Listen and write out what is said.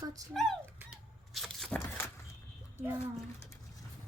Got. Ja.